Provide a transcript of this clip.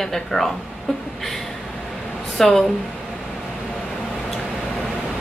Other girl. So.